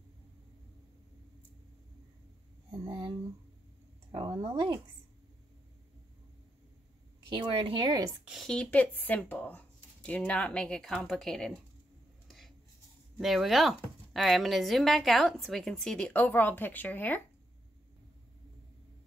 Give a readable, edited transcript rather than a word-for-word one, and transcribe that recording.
And then throw in the legs. Keyword here is keep it simple. Do not make it complicated. There we go. All right, I'm going to zoom back out so we can see the overall picture here.